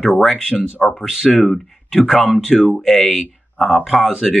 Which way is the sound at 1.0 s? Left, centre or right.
Centre.